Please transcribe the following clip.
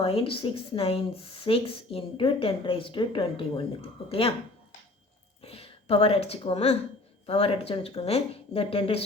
696 into 10 raise to 21க்கு. ஓகேயா? Power அடிச்சுக்குவோமா? Power அடிச்சோன்னு வச்சுக்கோங்க. இந்த 10 ரைஸ்.